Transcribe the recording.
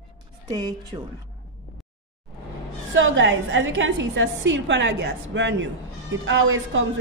Stay tuned. So guys, as you can see, it's a sealed Panagas, brand new. It always comes